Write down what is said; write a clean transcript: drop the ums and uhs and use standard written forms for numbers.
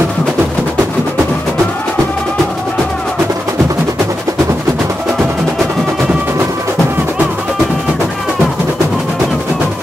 (no speech)